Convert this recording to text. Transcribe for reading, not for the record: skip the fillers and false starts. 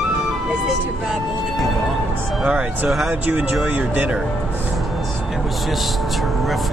All right, so how did you enjoy your dinner? It was just terrific.